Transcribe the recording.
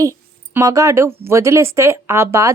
మగాడు వదిలేస్తే ఆ బాధ.